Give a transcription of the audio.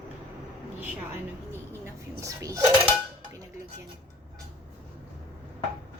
Hindi siya, ano, hindi enough yung space na pinaglagyan.